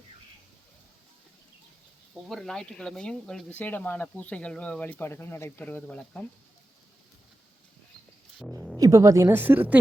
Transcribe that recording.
ஒவ்வொரு ஞாயிற்றுக்கிழமையும் விசேடமான பூசைகள் வழிபாடுகள் நடைபெறுவது வழக்கம். இப்போ பார்த்தீங்கன்னா சிறுத்தை.